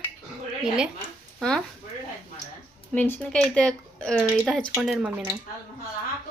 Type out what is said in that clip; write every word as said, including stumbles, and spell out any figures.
ಇಲ್ಲಿ. ಹಾಂ, ಮೆಣಸಿನ್ಕಾಯಿ ಇದು ಇದು ಹಚ್ಕೊಂಡೇನು ಮಮ್ಮಿ ನಾ.